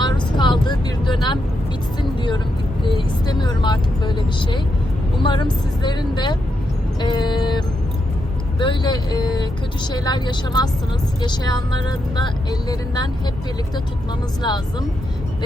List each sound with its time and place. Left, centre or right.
0.0 s vehicle: centre
2.8 s speech: centre
7.0 s vehicle: centre
8.5 s speech: centre
14.4 s speech: centre